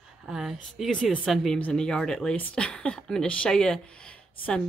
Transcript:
You can see the sunbeams in the yard at least. I'm going to show you some